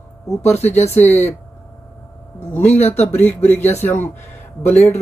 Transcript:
ऊपर से जैसे नहीं रहता ब्रेक ब्रेक, जैसे हम ब्लेड।